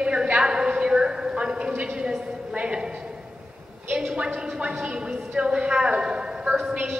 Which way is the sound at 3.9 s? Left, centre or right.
Right.